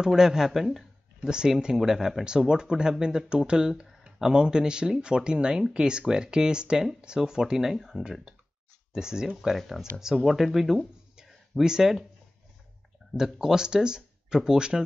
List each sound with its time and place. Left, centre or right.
0.0 s speech: centre
1.3 s speech: centre
2.2 s speech: centre
13.1 s speech: centre